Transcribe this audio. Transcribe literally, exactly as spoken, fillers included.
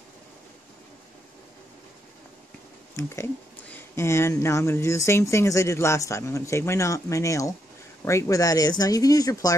Okay, and now I'm gonna do the same thing as I did last time. I'm gonna take my, my nail right where that is. Now you can use your pliers.